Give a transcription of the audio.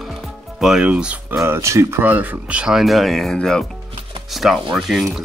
But it was a cheap product from China and ended up stopped working.